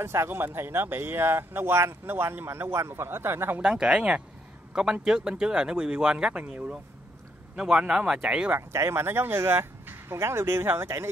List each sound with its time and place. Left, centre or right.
0.0 s speech: right
3.6 s speech: centre
8.5 s speech: right